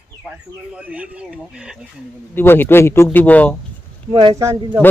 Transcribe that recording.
দিব, সিটোৱে সিটোক দিব। মই।